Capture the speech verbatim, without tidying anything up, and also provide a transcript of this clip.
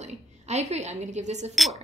I agree, I'm gonna give this a four.